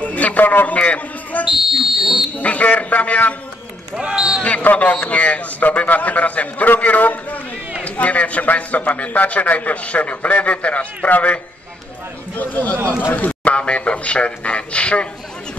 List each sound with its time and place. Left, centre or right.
0.0 s a sound: left
1.6 s speech: centre
2.3 s a man's voice: left
4.0 s a man's voice: centre
4.4 s a man's voice: left
13.4 s a man's voice: left